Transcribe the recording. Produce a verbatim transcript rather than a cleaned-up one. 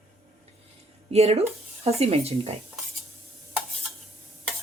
ಎರಡು ಹಸಿಮೆಣಸಿನ್ಕಾಯಿ.